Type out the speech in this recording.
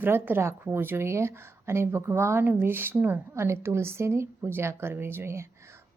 વ્રત રાખવું જોઈએ અને ભગવાન વિષ્ણુ અને તુલસીની પૂજા કરવી જોઈએ.